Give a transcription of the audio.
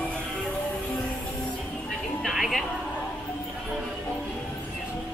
係點解嘅？